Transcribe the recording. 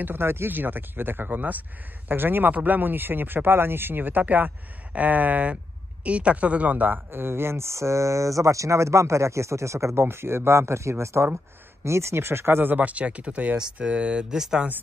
Nawet jeździ na takich wydechach od nas. Także nie ma problemu, nic się nie przepala, nic się nie wytapia. I tak to wygląda. Więc zobaczcie, nawet bumper jak jest, tutaj jest akurat bumper firmy Storm. Nic nie przeszkadza. Zobaczcie, jaki tutaj jest dystans.